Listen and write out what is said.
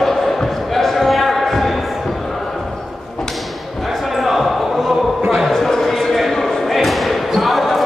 Special Harris. Actually, no. Over low right. Let's go again. Hey.